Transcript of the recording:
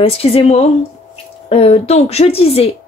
Excusez-moi. Donc je disais,